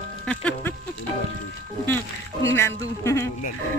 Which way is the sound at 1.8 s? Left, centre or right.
Centre.